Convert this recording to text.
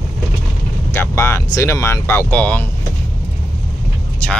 กลับบ้านซื้อน้ำมันเป่ากอง